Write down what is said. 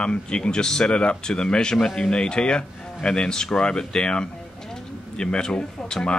You can just set it up to the measurement you need here and then scribe it down your metal to mark.